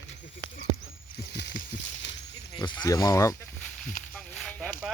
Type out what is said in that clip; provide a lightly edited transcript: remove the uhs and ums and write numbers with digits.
รถเสี่ยเมาครับ